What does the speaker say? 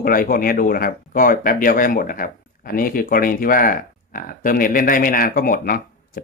อะไรพวกนี้ดูนะครับ ก็แป๊บเดียวก็จะหมดนะครับ อันนี้คือกรณีที่ว่าเติมเน็ตเล่นได้ไม่นานก็หมดเนาะจะ